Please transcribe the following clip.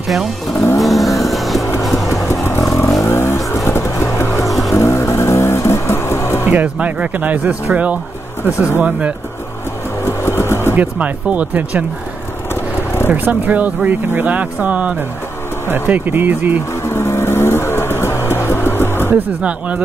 Channel. You guys might recognize this trail. This is one that gets my full attention. There are some trails where you can relax on and kind of take it easy. This is not one of